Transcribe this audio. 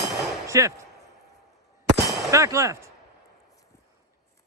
Shift. Back left.